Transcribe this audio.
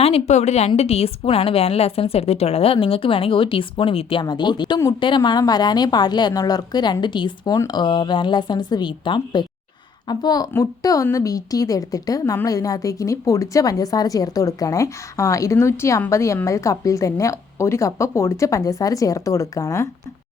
ഞാനിപ്പോൾ ഇവിടെ 2 ടീസ്പൂണാണ് vanilla essence എടുത്തിട്ടുള്ളത്. നിങ്ങൾക്ക് വേണമെങ്കിൽ 1 ടീസ്പൂൺ വീത്തിയാൽ മതി. ഒട്ടും മുട്ടയുടെ മണം വരാനേ പാടില്ല എന്നുള്ളവർക്ക് 2 teaspoon vanilla essence വീത്താം. അപ്പോൾ മുട്ട ഒന്ന് ബീറ്റ് ചെയ്തെടുത്തിട്ട് നമ്മൾ ഇതിനകത്തേക്ക് ഇനി പൊടിച്ച പഞ്ചസാര ചേർത്ത് കൊടുക്കുകയാണേ. 250 ml കപ്പിൽ തന്നെ 1 കപ്പ് പൊടിച്ച പഞ്ചസാര ചേർത്ത് കൊടുക്കുകയാണ്.